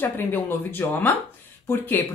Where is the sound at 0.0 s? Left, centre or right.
Left.